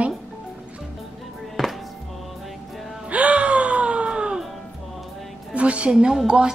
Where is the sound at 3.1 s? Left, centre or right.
Right.